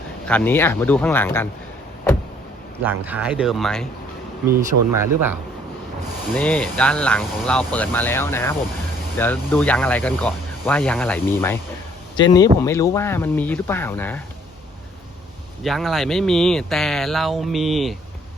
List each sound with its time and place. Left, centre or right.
0.3 s speech: centre
2.8 s speech: centre
6.3 s speech: centre
15.6 s speech: centre